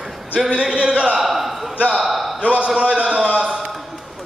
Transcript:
準備できてるから、じゃあ呼ばせてもらいたいと思います。